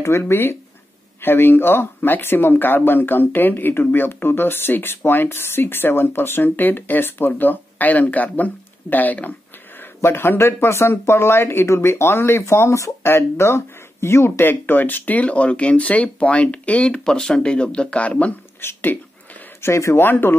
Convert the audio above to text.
Will be having a maximum carbon content. It will be up to the 6.67% as per the iron carbon diagram. But 100% pearlite, it will be only forms at the eutectoid steel, or you can say 0.8% of the carbon steel. So if you want to